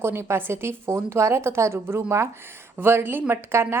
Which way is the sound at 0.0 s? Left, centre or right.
Right.